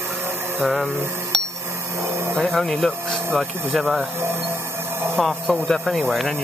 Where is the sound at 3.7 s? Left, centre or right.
Centre.